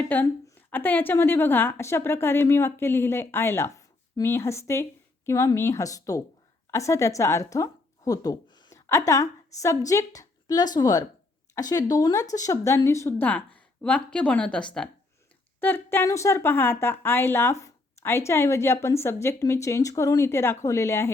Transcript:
Pattern. आता याच्यामध्ये बघा, अशा प्रकारे मी वाक्य लिहिलं आहे, I laugh, मी हसते किंवा मी हसतो असा त्याचा अर्थ होतो. आता subject plus verb असे दोनच शब्दांनी सुद्धा वाक्य बनत असतात. तर त्यानुसार पहा, आता I laugh, आयच्या ऐवजी आपण सब्जेक्ट मी चेंज करून इथे दाखवलेले आहे.